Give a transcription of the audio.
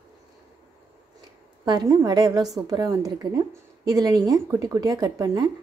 பாருங்கள், வடை எவ்வளோ சூப்பராக வந்திருக்குன்னு. இதில் நீங்கள் குட்டி குட்டியாக கட் பண்ண